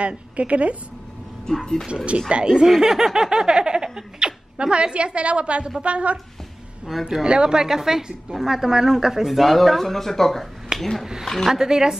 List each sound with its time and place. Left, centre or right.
0.0 s a woman's voice: right
1.5 s speech: centre
1.9 s speech: right
2.8 s a woman's voice: centre; by 6.1 s right
7.2 s a woman's voice: right; by 11.1 s centre
11.4 s a woman's voice: centre